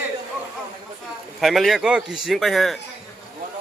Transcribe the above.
Phaimaliya ko kising pai ha.